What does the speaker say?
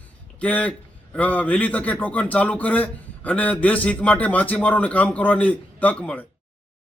કે વહેલી તકે ટોકન ચાલુ કરે અને દેશ હિત માટે માછીમારોને કામ કરવાની તક મળે.